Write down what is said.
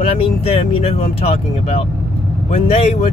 When I mean them, you know who I'm talking about. When they would